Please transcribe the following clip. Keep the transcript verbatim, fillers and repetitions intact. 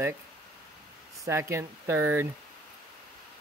Second, third,